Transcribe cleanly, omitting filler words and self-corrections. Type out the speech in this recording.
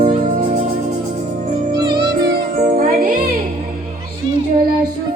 আরে সুজলা।